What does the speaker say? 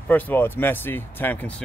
First of all, it's messy, time consuming.